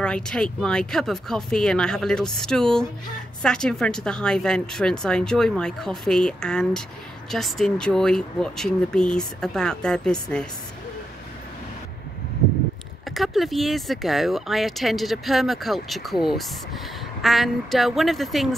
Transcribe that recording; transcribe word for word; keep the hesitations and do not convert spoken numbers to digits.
I take my cup of coffee and I have a little stool sat in front of the hive entrance. I enjoy my coffee and just enjoy watching the bees about their business. A couple of years ago, I attended a permaculture course, and uh, one of the things